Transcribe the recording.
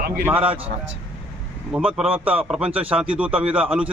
మహారాజ్ మొహమ్మద్ ప్రవక్త ప్రపంచ శాంతి దూత మీద అనుచిత.